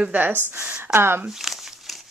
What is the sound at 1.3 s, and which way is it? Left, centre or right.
Crumpling, centre.